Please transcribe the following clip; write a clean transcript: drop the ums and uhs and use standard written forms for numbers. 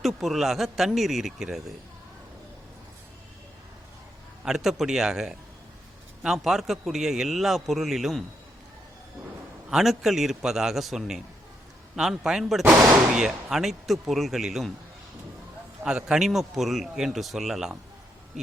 பொருளாக தண்ணீர் இருக்கிறது. அடுத்தபடியாக நாம் பார்க்கக்கூடிய எல்லா பொருளிலும் அணுக்கள் இருப்பதாக சொன்னேன். நான் பயன்படுத்தக்கூடிய அனைத்து பொருள்களிலும் அது கனிமப் பொருள் என்று சொல்லலாம்.